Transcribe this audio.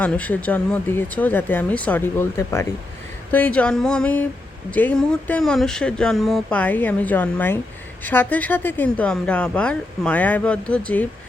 মানুষের জন্ম দিয়েছো যাতে আমি সরি বলতে পারি। তো এই জন্ম আমি যেই মুহূর্তে মানুষের জন্ম পাই, আমি জন্মাই, সাথে সাথে কিন্তু আমরা আবার মায়াবদ্ধ জীব।